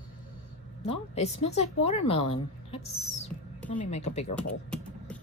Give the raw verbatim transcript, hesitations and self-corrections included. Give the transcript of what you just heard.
No, it smells like watermelon. That's, let me make a bigger hole.